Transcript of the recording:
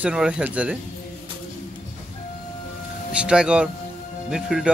पोजिसनबाट खेल्छ अरे? Striker, midfielder.